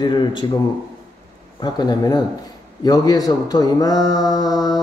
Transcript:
지금 할 거냐면은 여기에서부터 이만.